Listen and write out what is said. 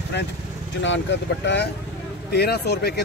French चिनान का दुपट्टा है, 1300 रुपये के।